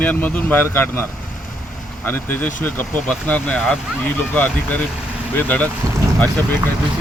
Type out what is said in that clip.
मधून बाहेर काढणार आणि त्याच्याशिवाय गप्प बसणार नाही. आज ही लोक अधिकारी बेधडक अशा बेकायदेशीर.